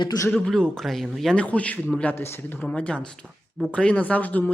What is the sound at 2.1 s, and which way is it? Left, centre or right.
Speech, left.